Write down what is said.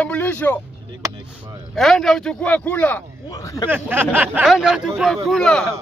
Kitambulisho, enda uchukue kula, enda uchukue kula.